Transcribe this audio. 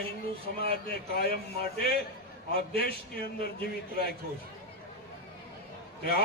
હિન્દુ સમાજને કાયમ માટે આ દેશની અંદર જીવિત રાખ્યો છે.